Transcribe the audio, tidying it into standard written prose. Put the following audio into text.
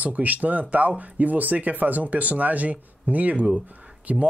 Cristã tal, e você quer fazer um personagem negro que